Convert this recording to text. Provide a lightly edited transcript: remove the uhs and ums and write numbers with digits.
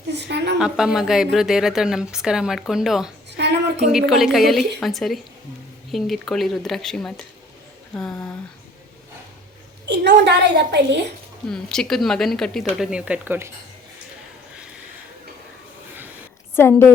ಅಪ್ಪ ಮಗ ಇಬ್ಬರು ದೇವ್ರ ಹತ್ರ ನಮಸ್ಕಾರ ಮಾಡಿಕೊಂಡು. ಹಿಂಗಿಟ್ಕೊಳ್ಳಿ ಕೈಯಲ್ಲಿ ಒಂದ್ಸರಿ, ಹಿಂಗಿಟ್ಕೊಳ್ಳಿ ರುದ್ರಾಕ್ಷಿ ಮಾತ್ರ. ಹಾಂ. ಇನ್ನೂ ಒಂದು ದಾರ ಇದಪ್ಪ ಇಲ್ಲಿ. ಹ್ಞೂ, ಚಿಕ್ಕದ ಮಗನ ಕಟ್ಟಿ, ದೊಡ್ಡದು ನೀವು ಕಟ್ಕೊಳ್ಳಿ. ಸಂಡೇ.